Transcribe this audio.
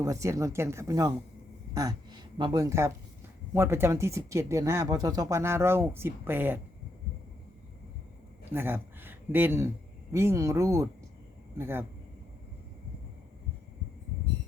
วัดเซียนขอนแก่นครับพี่น้อง อ่ะมาเบิ่งครับ งวดประจำวันที่ 17 เดือน 5 พศ 2568 นะครับ เด่นวิ่งรูด นะครับ